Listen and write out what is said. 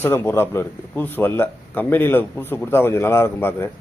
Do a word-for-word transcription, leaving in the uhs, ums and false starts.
தான் போடுறாப்புல இருக்குது. புதுசு வரல. கம்பெனியில் புதுசு கொடுத்தா கொஞ்சம் நல்லாயிருக்கும் பார்க்குறேன்.